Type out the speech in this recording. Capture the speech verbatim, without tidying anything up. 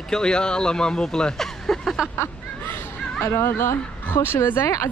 کەو یا ئەڵەمان بۆ بڵێ. ئەرە وەڵا خۆشە بەزای.